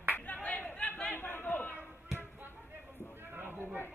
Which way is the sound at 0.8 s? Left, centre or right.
Left.